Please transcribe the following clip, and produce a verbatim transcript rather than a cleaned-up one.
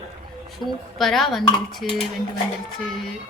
சூப்பராக வந்துருச்சு, வெந்து வந்துருச்சு.